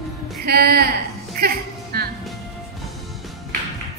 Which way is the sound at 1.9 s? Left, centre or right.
Right.